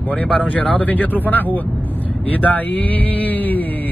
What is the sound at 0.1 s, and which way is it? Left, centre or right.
Speech, left.